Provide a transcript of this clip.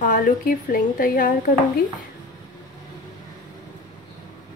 आलू की फिलिंग तैयार करूँगी।